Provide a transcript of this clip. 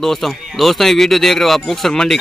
दोस्तों ये वीडियो देख रहे हो आप मुक्तसर मंडी।